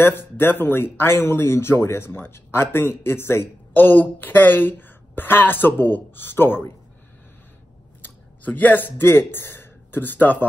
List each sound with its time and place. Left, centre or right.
0.0 s speech: left
8.0 s speech: left